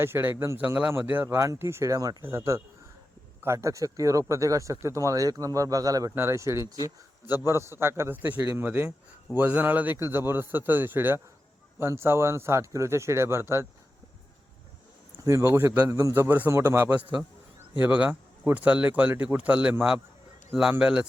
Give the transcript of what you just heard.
शेळ्या एकदम जंगलामध्ये रानटी शेळ्या म्हटल्या जातात. काटक शक्ती, रोगप्रतिकार शक्ती तुम्हाला एक नंबर बघायला भेटणार आहे शेळींची. जबरदस्त ताकद असते शेळींमध्ये. वजनाला देखील जबरदस्त असतात शेळ्या. 55-60 किलोच्या शेळ्या भरतात. तुम्ही बघू शकता, एकदम जबरदस्त मोठं माप असतं. हे बघा, कुठं चालले क्वालिटी, कुठं चालले माप, लांब्याला.